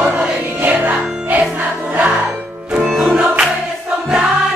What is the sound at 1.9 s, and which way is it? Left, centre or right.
Speech, right.